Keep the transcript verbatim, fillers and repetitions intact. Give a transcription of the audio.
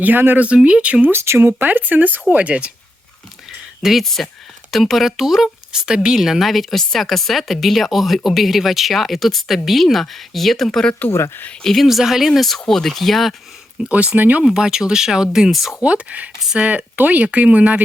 Я не розумію чомусь, чому перці не сходять. Дивіться, температура стабільна, навіть ось ця касета біля обігрівача, і тут стабільна є температура. І він взагалі не сходить. Я ось на ньому бачу лише один сход, це той, який ми навіть